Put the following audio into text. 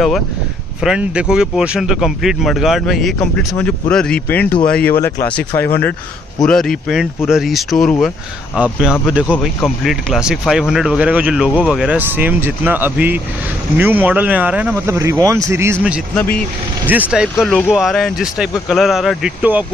हुआ है। फ्रंट देखोगे पोर्शन तो कंप्लीट मडगार्ड में, ये कंप्लीट समझो पूरा रीपेंट हुआ है। ये वाला क्लासिक 500 पूरा रीपेंट, पूरा रीस्टोर हुआ है। आप यहाँ पे देखो भाई कंप्लीट क्लासिक 500 वगैरह का जो लोगो वगैरह सेम जितना अभी न्यू मॉडल में आ रहा है ना, मतलब रिवॉन सीरीज़ में जितना भी जिस टाइप का लोगो आ रहा है, जिस टाइप का कलर आ रहा है, डिट्टो आपको।